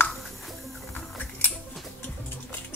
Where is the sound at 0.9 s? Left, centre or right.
Left.